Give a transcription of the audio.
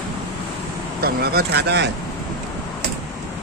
กล่องเราก็ชาร์จได้